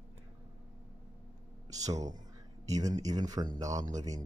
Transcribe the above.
So even for non-living